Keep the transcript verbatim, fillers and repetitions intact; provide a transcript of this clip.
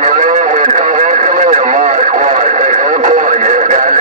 We'll talk at you later. Mars Squad, six in the corner, just got.